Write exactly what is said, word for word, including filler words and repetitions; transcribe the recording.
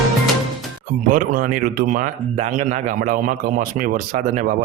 ભર ઉનાળાની ઋતુમાં ડાંગના ગામડાઓમાં કમોસમી વરસાદ અને વાવાઝોડાના.